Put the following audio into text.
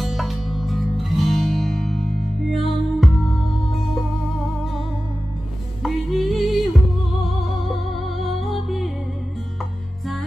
让我与你握别。在。